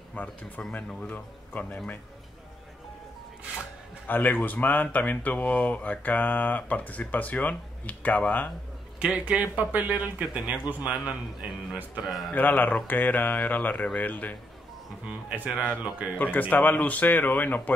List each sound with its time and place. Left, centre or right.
0.1 s speech: centre
4.1 s speech: left
9.0 s speech: centre
12.1 s a man's voice: centre
12.4 s speech: left
15.0 s speech: centre
16.2 s speech: left